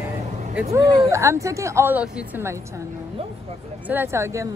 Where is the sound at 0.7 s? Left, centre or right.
Centre.